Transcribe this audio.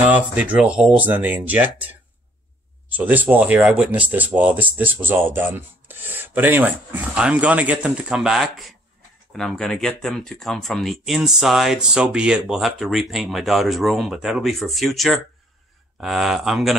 Off, they drill holes and then they inject. So this wall here, I witnessed this wall. This was all done. But anyway, I'm going to get them to come back, and I'm going to get them to come from the inside. So be it. We'll have to repaint my daughter's room, but that'll be for future. I'm going to